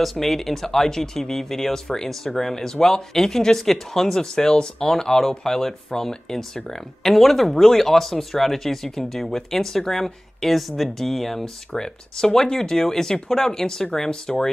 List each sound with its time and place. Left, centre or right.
0.0 s speech: centre
7.0 s speech: centre
11.7 s speech: centre